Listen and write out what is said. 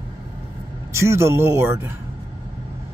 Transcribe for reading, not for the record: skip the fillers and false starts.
To the Lord.